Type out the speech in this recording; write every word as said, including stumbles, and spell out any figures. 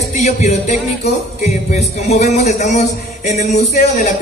Castillo pirotécnico, que pues como vemos estamos en el Museo de la